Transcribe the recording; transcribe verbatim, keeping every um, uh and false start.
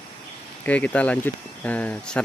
Oke, kita lanjut eh, sana.